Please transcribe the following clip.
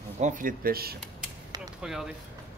Un grand filet de pêche. Hop, regardez.